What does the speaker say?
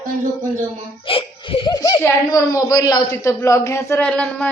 पण झोपून जाऊ मग. स्टँडवर मोबाईल लावते तर ब्लॉग घ्यायचं राहिला ना.